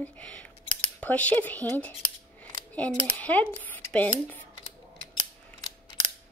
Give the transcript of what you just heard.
Push his hand and the head spins.